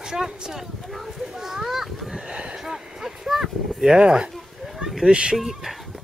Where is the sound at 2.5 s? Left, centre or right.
Centre.